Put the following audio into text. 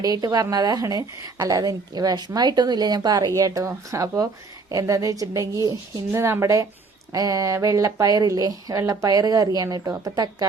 ആയിട്ട് പറഞ്ഞതാണ്, അല്ലാതെ എനിക്ക് വിഷമമായിട്ടൊന്നുമില്ല, ഞാൻ പറയുക കേട്ടോ. അപ്പോൾ എന്താണെന്ന് വെച്ചിട്ടുണ്ടെങ്കിൽ ഇന്ന് നമ്മുടെ വെള്ളപ്പയറില്ലേ, വെള്ളപ്പയർ കറിയാണ് കേട്ടോ. അപ്പോൾ തക്കാളി.